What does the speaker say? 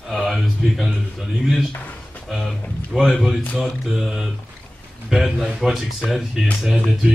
I will speak a little bit on English. Volleyball is not bad like Bocek said. He said that we